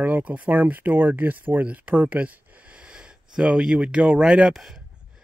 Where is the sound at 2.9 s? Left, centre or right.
Centre.